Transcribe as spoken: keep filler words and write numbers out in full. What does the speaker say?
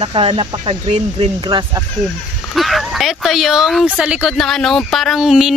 Naka, napaka green green grass at home. Ito yung sa likod ng ano, parang mini.